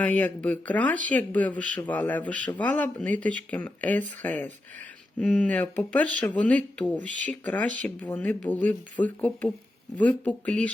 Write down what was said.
Якби краще, якби я вишивала б ниточками СХС. По-перше, вони товщі, краще б вони були б випукліші.